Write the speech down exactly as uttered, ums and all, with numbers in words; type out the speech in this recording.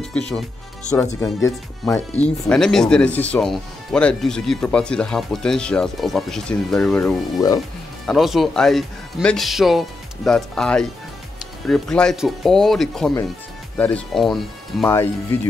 Notification so that you can get my info. My name is Dennis Isong. What I do is to give property that have potentials of appreciating very, very well, and also I make sure that I reply to all the comments that is on my video.